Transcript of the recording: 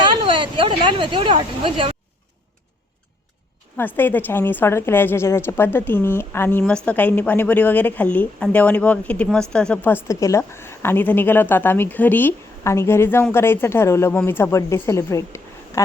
लहान वयात, एवढं लहान वयात एवढे हॉटेल म्हणजे. मस्त इथं चायनीज ऑर्डर केलं आहे ज्याच्या त्याच्या पद्धतीने आणि मस्त काहींनी पाणीपुरी वगैरे खाल्ली आणि देवाने बघा किती मस्त असं फस्त केलं. आणि इथं निघालो होतो आता आम्ही घरी आणि घरी जाऊन करायचं ठरवलं मम्मीचा बड्डे सेलिब्रेट.